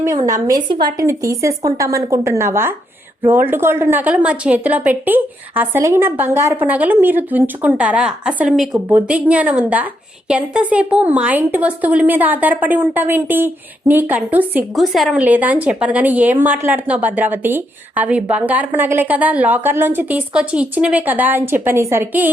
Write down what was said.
మేము నమ్మేసి వాటిని తీసేసుకుంటామనుకుంటున్నావా? రోల్డ్ గోల్డ్ నగలు మా చేతిలో పెట్టి అసలైన బంగారపు నగలు మీరు ఉంచుకుంటారా? అసలు మీకు బుద్ధి జ్ఞానం ఉందా? ఎంతసేపు మా ఇంటి వస్తువుల మీద ఆధారపడి ఉంటావేంటి? నీకంటూ సిగ్గు శరం లేదా అని చెప్పాను. కానీ ఏం మాట్లాడుతున్నావు భద్రావతి? అవి బంగారపు నగలే కదా, లాకర్లోంచి తీసుకొచ్చి ఇచ్చినవే కదా అని చెప్పనేసరికి.